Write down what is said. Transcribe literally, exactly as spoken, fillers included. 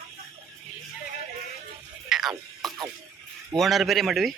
Owner పేరు ఏమంటివి?